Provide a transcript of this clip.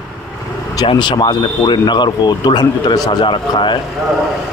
जैन समाज ने पूरे नगर को दुल्हन की तरह सजा रखा है।